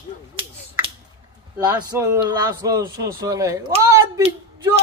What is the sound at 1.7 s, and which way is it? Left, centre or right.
Speech, centre.